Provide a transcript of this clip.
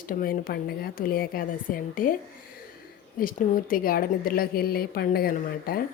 ఇష్టమైన పండుగ తొలి ఏకాదశి అంటే విష్ణుమూర్తి గాఢ నిద్రలోకి వెళ్ళే పండుగ అనమాట.